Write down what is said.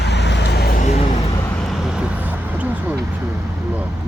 얘는 이렇게 확 퍼져서 이렇게 올라왔고요.